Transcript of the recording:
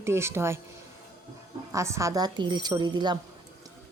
Test হয়। আর সাদা তিল ছড়িয়ে দিলাম।